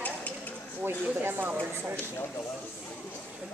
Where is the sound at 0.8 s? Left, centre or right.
Right.